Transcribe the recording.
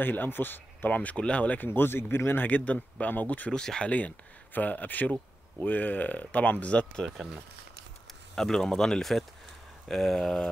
الأنفس، طبعا مش كلها ولكن جزء كبير منها جدا بقى موجود في روسيا حاليا، فابشروا. وطبعا بالذات كان قبل رمضان اللي فات.